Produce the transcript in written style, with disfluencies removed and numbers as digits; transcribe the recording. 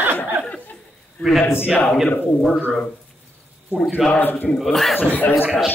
We had to see how we get a full wardrobe, $42 between the both of us.